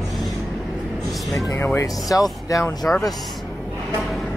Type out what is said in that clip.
Just making our way south down Jarvis.